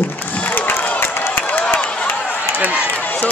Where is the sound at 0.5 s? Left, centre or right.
Left.